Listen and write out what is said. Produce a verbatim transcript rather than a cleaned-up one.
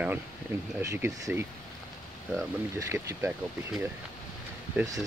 And as you can see, uh, let me just get you back over here. This is